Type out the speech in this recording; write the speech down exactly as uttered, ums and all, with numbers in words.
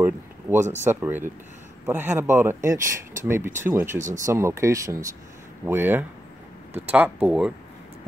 Wasn't separated, but I had about an inch to maybe two inches in some locations where the top board.